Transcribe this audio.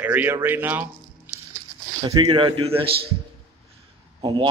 Area right now. I figured I'd do this. I'm